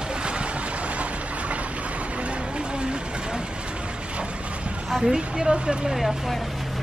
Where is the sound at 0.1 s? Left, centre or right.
Right.